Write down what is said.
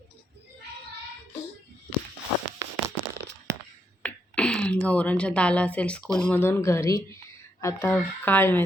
गौरांच्या आला असेल स्कूलमधून घरी. आता काय माहीत.